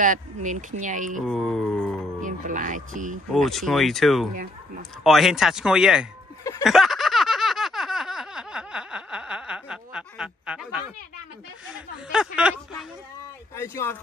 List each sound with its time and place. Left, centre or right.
0.0 s speech: right
1.2 s speech: centre
2.2 s speech: right
3.4 s speech: centre
6.6 s a sound: centre
11.7 s speech: centre
13.6 s speech: centre